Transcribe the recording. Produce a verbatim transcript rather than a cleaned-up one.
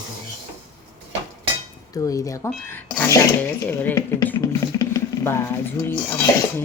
তো এই দেখো ঠান্ডা হয়ে গেছে। এবারে একটা ঝুড়ি বা ঝুড়ি আমার কাছে।